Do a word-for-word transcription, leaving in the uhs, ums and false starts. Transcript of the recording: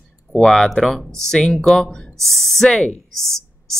cuatro, cinco, seis.